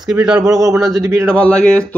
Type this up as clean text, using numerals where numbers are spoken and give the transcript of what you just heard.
আজকে ভিডিওটা আর বড় করবো না, যদি ভিডিওটা ভালো লাগে।